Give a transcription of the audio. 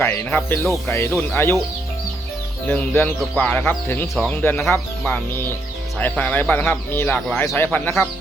ไก่นะครับ เป็นลูกไก่รุ่นอายุ 1 เดือนกว่าๆนะครับ ถึง 2 เดือนนะครับว่ามีสายพันธุ์อะไรบ้างนะครับ มีหลากหลายสายพันธุ์นะครับ